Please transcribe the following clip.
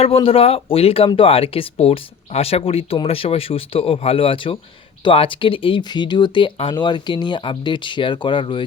বন্ধুরা, welcome to RK sports. আশা করি তোমরা সবাই সুস্থ ও ভালো আছো। তো আজকের এই ভিডিওতে আনোয়ারকে নিয়ে আপডেট শেয়ার করা রয়েছে।